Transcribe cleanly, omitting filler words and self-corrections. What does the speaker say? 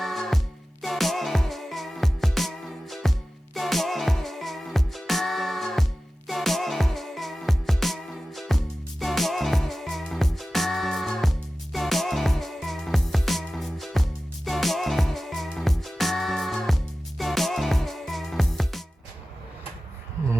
(no speech)